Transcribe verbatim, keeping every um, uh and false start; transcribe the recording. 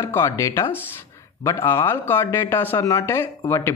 Chordatas, but all Chordatas are not a vertebrate.